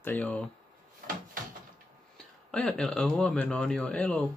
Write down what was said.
Että joo. Ajatella, huomenna on jo.